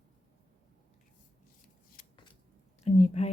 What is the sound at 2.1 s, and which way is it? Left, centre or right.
Scissors, centre.